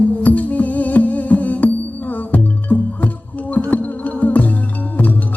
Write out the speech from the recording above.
ที่มี พระคุณ